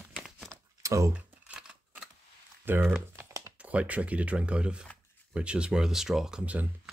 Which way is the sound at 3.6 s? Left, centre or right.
Right.